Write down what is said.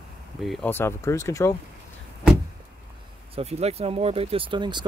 We also have a cruise control. So if you'd like to know more about this stunning Skoda